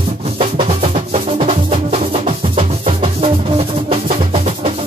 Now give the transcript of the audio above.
(no speech)